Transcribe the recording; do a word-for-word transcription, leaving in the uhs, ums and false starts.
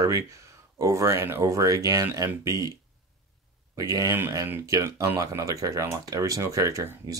Kirby over and over again and beat the game and get unlock another character. Unlocked every single character using.